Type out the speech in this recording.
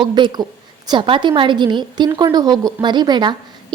ಹೋಗಬೇಕು. ಚಪಾತಿ ಮಾಡಿದ್ದೀನಿ, ತಿನ್ಕೊಂಡು ಹೋಗು, ಮರಿಬೇಡ.